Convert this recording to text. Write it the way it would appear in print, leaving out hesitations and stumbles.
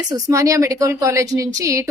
Osmania medical college నుంచి.